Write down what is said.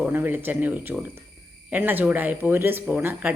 Spoon വെളിച്ചെണ്ണ ഒഴിച്ചു കൊടുത്തു. എണ്ണ ചൂടായപ്പോൾ 1 സ്പൂണ്.